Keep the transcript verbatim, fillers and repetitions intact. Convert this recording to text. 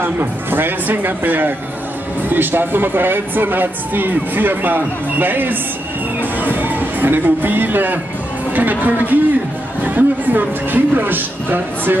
Am Freisinger Berg. Die Startnummer dreizehn hat die Firma Weiß, eine mobile Gynäkologie, Geburten- und Kinderstation.